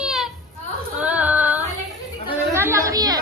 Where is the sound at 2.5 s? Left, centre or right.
Centre.